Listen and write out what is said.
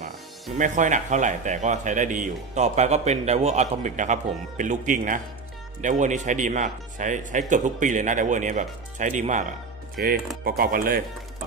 ไม่ค่อยหนักเท่าไหร่แต่ก็ใช้ได้ดีอยู่ ต่อไปก็เป็น Driver Atomic นะครับผมเป็นลูกกลิ้งนะ driver นี้ใช้ดีมากใช้เกือบทุกปีเลยนะ driver นี้แบบใช้ดีมากอ่ะโอเค ประกอบกันเลย